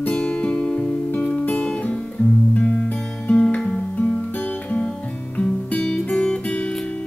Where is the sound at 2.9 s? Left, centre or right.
Centre.